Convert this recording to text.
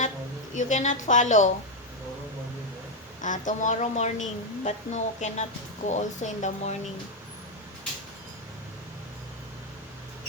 You cannot follow. Tomorrow morning, eh? Tomorrow morning. But no, cannot go also in the morning.